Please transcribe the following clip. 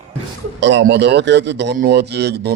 আর আমাদের কে আছে? ধন্য আছে।